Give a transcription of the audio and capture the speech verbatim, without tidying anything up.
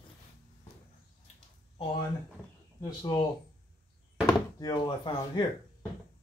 On this little deal I found here.